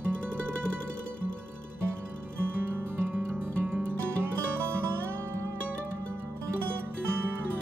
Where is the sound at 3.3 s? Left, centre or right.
Right.